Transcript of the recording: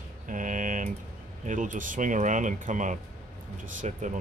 And it'll just swing around and come out. And just set that on.